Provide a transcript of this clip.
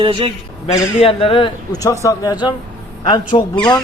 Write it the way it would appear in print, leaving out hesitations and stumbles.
Gelecek belirli yerlere uçak saklayacağım. En çok bulan.